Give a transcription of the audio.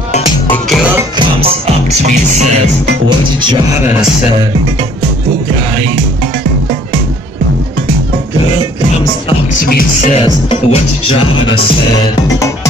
The girl comes up to me and says, "What you driving?" I said, "Bugatti." Girl comes up to me and says, "What you driving?" I said,